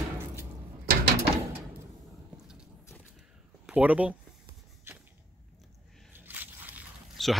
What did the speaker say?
Portable. So